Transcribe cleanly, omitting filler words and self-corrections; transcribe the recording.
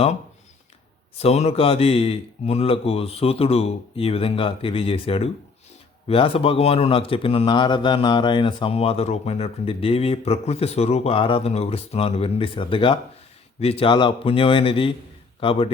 శౌనకాది మునులకు సూతుడు ఈ విధంగా తెలియజేశాడు. వ్యాస భగవాను నాకు చెప్పిన నారద నారాయణ సంవాద రూపమైనటువంటి దేవి ప్రకృతి స్వరూప ఆరాధన వివరిస్తున్నాను, వినండి శ్రద్ధగా. ఇది చాలా పుణ్యమైనది కాబట్టి.